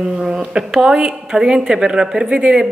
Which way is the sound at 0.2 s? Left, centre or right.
Centre.